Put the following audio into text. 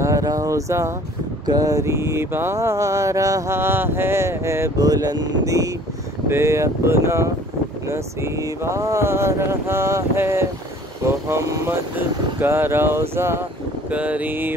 रोज़ा करीब आ रहा है, बुलंदी पे अपना नसीब आ रहा है। मोहम्मद का रोज़ा करीब।